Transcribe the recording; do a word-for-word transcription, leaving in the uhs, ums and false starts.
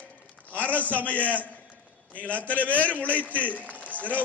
அரசு அமைய நீங்கள் அத்தனை பேரும் உழைத்து சிறப்பு.